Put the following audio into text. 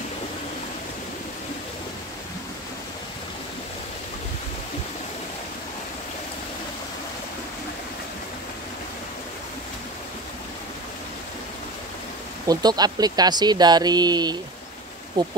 Untuk aplikasi dari pupuk